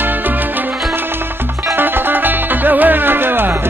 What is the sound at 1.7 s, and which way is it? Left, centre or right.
Music, right.